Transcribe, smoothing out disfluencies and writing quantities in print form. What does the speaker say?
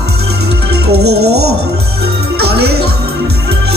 โอ้โห ตอนนี้